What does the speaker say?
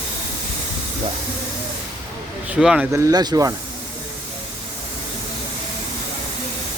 Shoe ആണ്, ഇതെല്ലാം shoe ആണ്.